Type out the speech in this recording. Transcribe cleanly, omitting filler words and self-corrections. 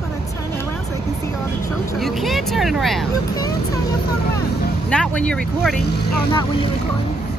Gonna turn it around so they can see all the chochos. You can't turn it around. You can't turn your phone around. Not when you're recording. Oh, not when you're recording.